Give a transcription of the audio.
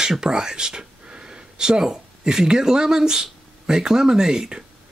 Surprised. So, if you get lemons, make lemonade.